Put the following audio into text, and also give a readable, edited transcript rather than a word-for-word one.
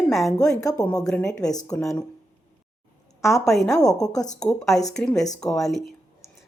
Mango ఇంకా pomegranate వేసుకున్నాను. ఆ పైన ఒక్కొక్క scoop ice cream వేసుకోవాలి.